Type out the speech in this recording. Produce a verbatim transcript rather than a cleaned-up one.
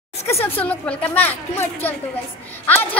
इसके सब लोग welcome back to my channel. तो गाइस आज।